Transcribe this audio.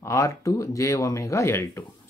R2 j omega L2.